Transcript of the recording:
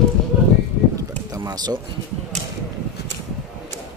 Coba kita masuk.